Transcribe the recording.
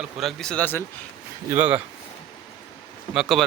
खुराक दिसत असेल, हे बघा मक्का.